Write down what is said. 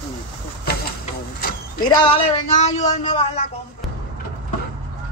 Mira, dale, vengan a ayudarme a bajar la compra.